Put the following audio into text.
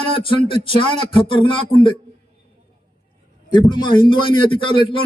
అంటే చాలా ఖతర్నాక్ ఉండే. ఇప్పుడు మా హిందువాహిని అధికారులు ఎట్లా?